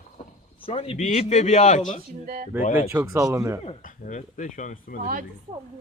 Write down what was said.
Şu an ip Bir ip ve bir ağaç. İçinde. Bekle, çok sallanıyor. Evet de şu an üstüme düşecek. Ağacı sallıyor.